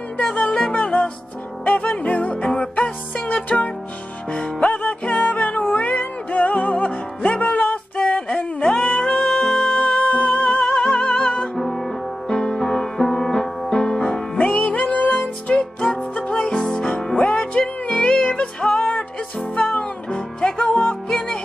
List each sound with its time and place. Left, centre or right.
0.3 s music: left
1.6 s music: left
2.4 s music: left
3.3 s music: left
11.5 s music: centre; by 14.6 s left
14.7 s music: left
15.5 s music: left
20.3 s music: left